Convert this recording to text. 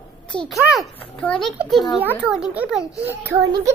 ठीक है, थोड़ी की टिल्लियाँ, थोड़ी की।